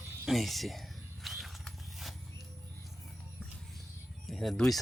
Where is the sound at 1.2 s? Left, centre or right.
Centre.